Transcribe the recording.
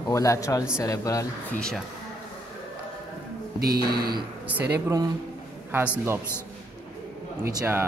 Or lateral cerebral fissure. The cerebrum has lobes which are